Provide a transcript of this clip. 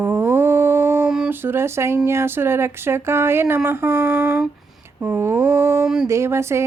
ఓం సురసైన్యాసురరక్షకాయ నమః. ఓం.